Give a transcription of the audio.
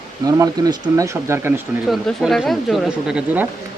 Normal কোনো stone নাই, সব জারকান স্টোনের। 1400 টাকা জোড়া। 1400 টাকা জোড়া।